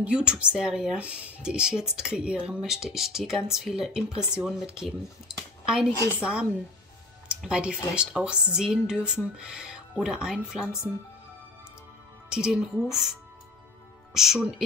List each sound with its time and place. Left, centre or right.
0.0 s speech: centre
6.0 s speech: centre
12.3 s speech: centre
14.1 s speech: centre